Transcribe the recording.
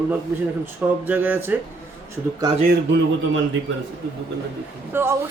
Hallmark machine এখন সব জায়গায় আছে, শুধু কাজের গুণগত মান ডিফারেন্স। একটু দোকানটা দেখুন। তো।